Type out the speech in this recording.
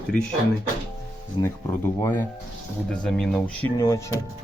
Тріщини, з них продуває. Буде заміна ущільнювача.